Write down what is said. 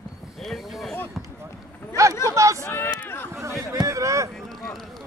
Hey, kom nou!